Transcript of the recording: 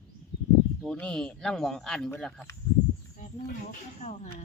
ตัวนี้ล่างหมองอันเบิดแล้วครับ 816กับ95